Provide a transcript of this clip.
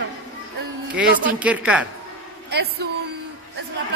¿Qué es Tinkercad? Es una